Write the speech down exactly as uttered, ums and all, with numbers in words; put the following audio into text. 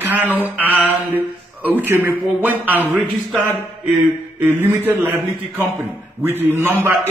Kanu and Uche Mefor went and registered a, a limited liability company with a number.